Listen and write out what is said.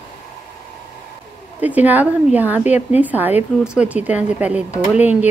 तो जनाब हम यहाँ पे अपने सारे फ्रूट्स को अच्छी तरह से पहले धो लेंगे।